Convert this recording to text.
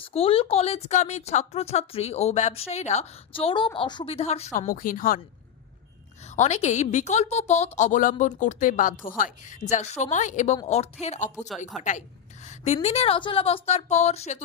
School কলেজগামী ছাত্রছাত্রী ও ব্যবসায়ীরা চরম অসুবিধার সম্মুখীন হন। অনেকেই বিকল্প পথ অবলম্বন করতে বাধ্য হয়, যা সময় এবং অর্থের অপচয় ঘটায়। 3 দিনের অচলাবস্থার পর সেতু।